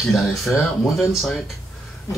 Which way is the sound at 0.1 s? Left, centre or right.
Centre.